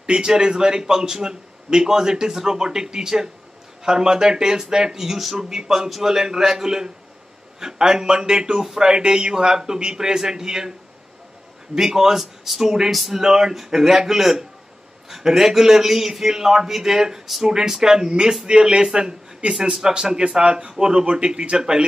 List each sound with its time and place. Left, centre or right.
0.0 s a man's voice: centre
11.7 s a man's voice: centre